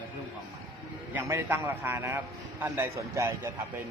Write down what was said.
เพิ่มความมันยังไม่ได้ตั้งราคานะครับ ท่านใดสนใจจะทำเป็น